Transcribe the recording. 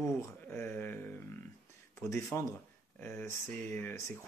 Pour défendre ses